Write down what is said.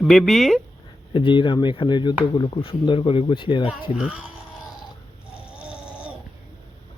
Baby. জিরাম এখানে জুতোগুলো খুব সুন্দর করে গুছিয়ে রাখছিল।